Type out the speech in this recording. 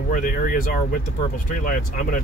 Where the areas are with the purple streetlights, I'm going to